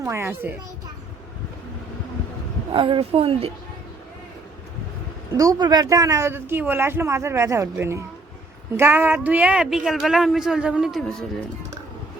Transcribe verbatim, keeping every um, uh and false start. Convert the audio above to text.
সময় আছে। আর ফোন দি দুপুর বেলা টানা কি বলে আসলে মাথার ব্যথা উঠবে না। গা হাত ধুয়ে বিকালবেলা আমি চলে যাবো না, তুমি চলে যাবে।